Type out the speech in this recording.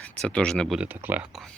Це теж не буде так легко.